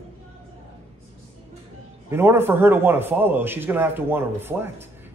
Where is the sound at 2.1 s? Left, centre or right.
Centre.